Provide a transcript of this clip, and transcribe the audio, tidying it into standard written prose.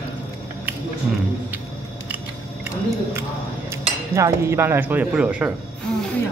亚裔一般来说也不惹事儿。嗯，对呀。